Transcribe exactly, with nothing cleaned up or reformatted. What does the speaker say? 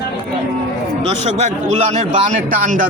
দর্শক ভাই, উলানের বানের টানটা।